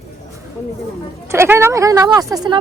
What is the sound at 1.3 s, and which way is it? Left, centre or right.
Speech, centre.